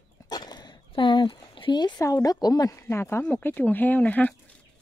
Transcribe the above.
Và phía sau đất của mình là có một cái chuồng heo nè ha.